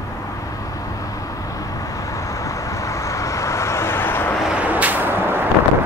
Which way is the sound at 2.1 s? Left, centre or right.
Left.